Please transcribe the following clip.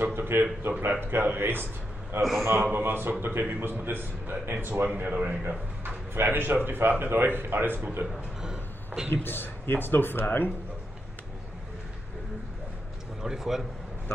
Sagt, okay, da bleibt kein Rest, wo man sagt, okay, wie muss man das entsorgen, mehr oder weniger. Ich freue mich schon auf die Fahrt mit euch, alles Gute. Gibt es jetzt noch Fragen? Wollen alle fahren?